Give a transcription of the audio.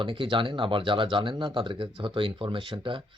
অনেকেই জানেন, আবার যারা জানেন না তাদেরকে হয়তো ইনফরমেশনটা।